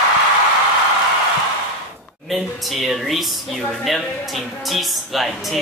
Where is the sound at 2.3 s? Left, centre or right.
Centre.